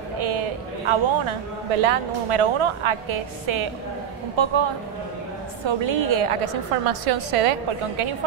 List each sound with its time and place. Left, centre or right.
0.2 s a man's voice: right
5.7 s a woman's voice: right